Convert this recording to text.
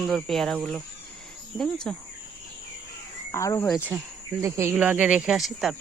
সুন্দর পেয়ারাগুলো দেখেছো, আরও হয়েছে। দেখে এগুলো আগে রেখে আসি, তারপর।